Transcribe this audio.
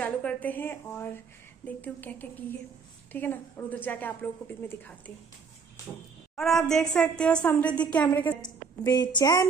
चालू करते हैं और देखती हूँ क्या क्या की है, ठीक है ना। और उधर जाके आप लोगों को भी मैं दिखाती हूँ। और आप देख सकते हो समृद्धि कैमरे के बेचैन।